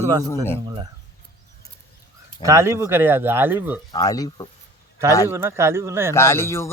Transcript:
வாசம் தெரியுமில்ல? கழிவு கிடையாது, அழிவு. அழிவு. கழிவுனா என்ன? கலியுகம்.